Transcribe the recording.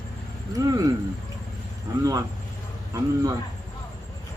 หอมนวล หอมนวล